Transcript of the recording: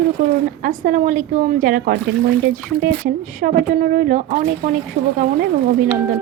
শুরু করুন। আসসালামু আলাইকুম। যারা কন্টেন্ট মনিটাইজেশন পেয়েছেন সবার জন্য রইল অনেক অনেক শুভকামনা এবং অভিনন্দন।